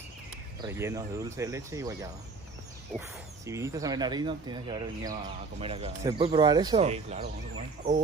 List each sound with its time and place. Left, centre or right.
0.6 s speech: centre
3.4 s speech: centre